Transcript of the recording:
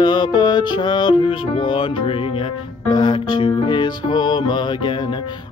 Help a child who's wandering back to his home again.